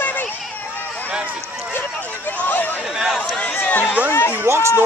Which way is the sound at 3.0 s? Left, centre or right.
Centre.